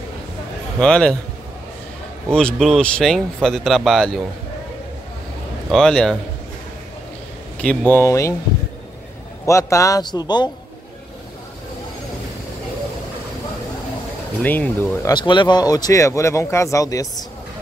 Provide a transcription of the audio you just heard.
Olha, os bruxos, hein? Fazer trabalho. Olha, que bom, hein? Boa tarde, tudo bom? Lindo. Eu acho que vou levar, ô tia, vou levar um casal desse.